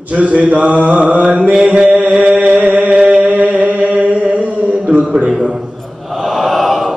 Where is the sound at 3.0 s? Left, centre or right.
Right.